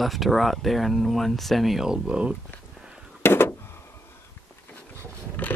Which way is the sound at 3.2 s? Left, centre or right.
Left.